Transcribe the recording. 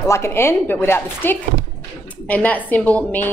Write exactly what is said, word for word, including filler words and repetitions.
Like an N, but without the stick. And that symbol means